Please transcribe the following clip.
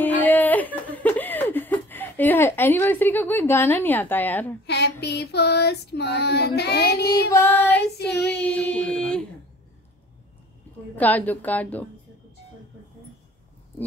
ये एनिवर्सरी का कोई गाना नहीं आता यार। Happy first month anniversary. काट दो काट दो।